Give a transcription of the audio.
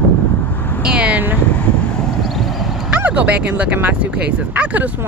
And I'm gonna go back and look at my suitcases. I could have sworn